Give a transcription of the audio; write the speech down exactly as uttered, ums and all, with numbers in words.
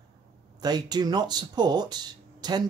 They do not support ten.